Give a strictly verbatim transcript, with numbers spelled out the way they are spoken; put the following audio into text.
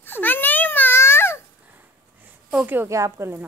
नहीं माँ। Okay okay आप कर लेना।